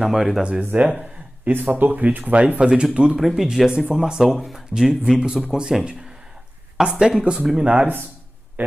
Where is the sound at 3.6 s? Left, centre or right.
Centre.